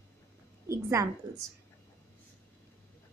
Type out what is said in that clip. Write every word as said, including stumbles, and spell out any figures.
Examples.